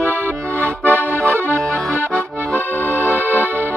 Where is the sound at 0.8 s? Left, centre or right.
Right.